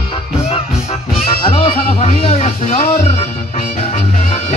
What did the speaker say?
Saludos a la familia Villaseñor.